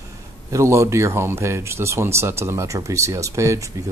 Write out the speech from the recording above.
It'll load to your home page. This one's set to the MetroPCS page because